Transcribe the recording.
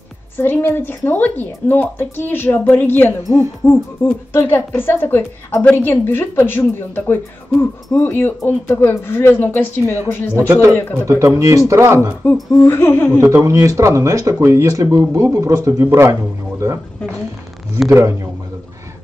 Современные технологии, но такие же аборигены. У-у-у. Только представь, такой абориген бежит по джунглям, он такой у-у, и он такой в железном костюме, такой железного человека. Вот это мне и странно. Вот это мне и странно, знаешь, такой, если бы был бы просто вибраниум у него, да? Вибраниум этот.